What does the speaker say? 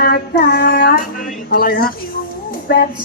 ากทาง อะไรฮะ แบบ